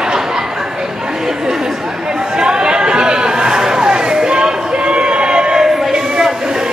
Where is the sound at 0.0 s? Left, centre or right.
Centre.